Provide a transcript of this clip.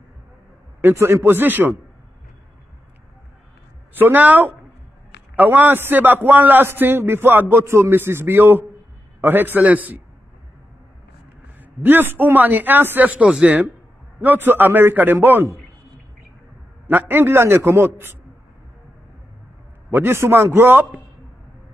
into in pozishɔn. So naw, a wan se bak wan las tin bifo a go to Mrs. Bio, Her Excellency. Dis uman in ancestors dɛn, nɔto Amɛrika dɛn bɔn. Na England dɛn kɔmɔt. Bɔt dis uman gro ɔp.